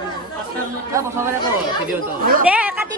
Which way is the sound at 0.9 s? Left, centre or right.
Centre.